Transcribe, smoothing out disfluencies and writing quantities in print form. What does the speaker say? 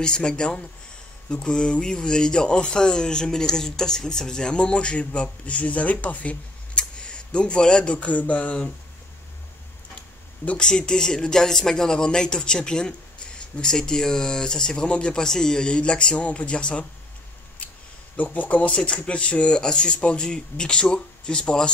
SmackDown. Donc oui, vous allez dire enfin je mets les résultats, c'est vrai que ça faisait un moment que je les avais pas fait. Donc voilà, donc c'était le dernier SmackDown avant Night of Champions. Donc ça s'est vraiment bien passé, il y a eu de l'action, on peut dire ça. Donc pour commencer, Triple H a suspendu Big Show, juste pour la